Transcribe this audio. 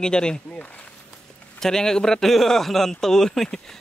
Cari nih. Cari yang agak berat. Nantu nih.